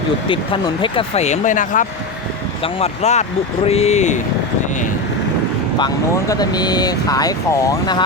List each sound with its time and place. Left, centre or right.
0.3 s speech: left
5.8 s speech: centre